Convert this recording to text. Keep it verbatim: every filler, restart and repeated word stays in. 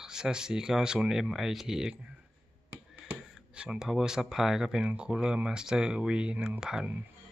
แซด สี่เก้าศูนย์ เอ็ม ไอ ที เอ็กซ์ ส่วน Power Supply ก็เป็น Cooler Master วี หนึ่งพัน.